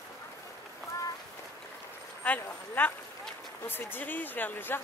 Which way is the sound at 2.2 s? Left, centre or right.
Left.